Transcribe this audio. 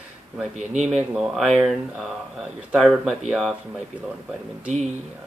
You might be anemic, low iron, your thyroid might be off, you might be low in vitamin D.